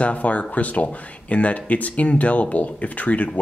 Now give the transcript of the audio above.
Sapphire crystal in that it's indelible if treated well.